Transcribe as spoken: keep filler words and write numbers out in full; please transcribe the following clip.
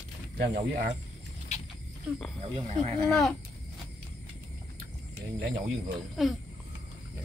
Sao nhậu với ai? Nhậu với ông nào hay là? Lẽ nhậu với Hường. Ừ.